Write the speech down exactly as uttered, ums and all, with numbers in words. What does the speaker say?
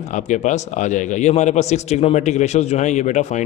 आपके पास आ जाएगा। ये हमारे पास six trigonometric ratios जो हैं ये बेटा फाइंड।